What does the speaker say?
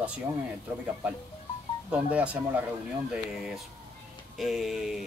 En el Tropical Park, donde hacemos la reunión de eso.